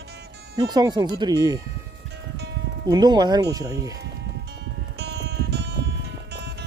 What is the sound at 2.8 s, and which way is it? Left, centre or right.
Speech, centre.